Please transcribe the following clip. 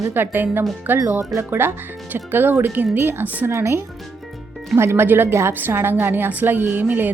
Cut అయిందో ముక్క లోపల కూడా చక్కగా ఉడికింది. అస్సలనే మధ్య మధ్యలో గ్యాప్స్ రావడం కానీ అసలు ఏమీ లేదు.